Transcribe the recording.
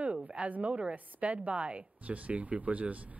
Move as motorists sped by. Just seeing people just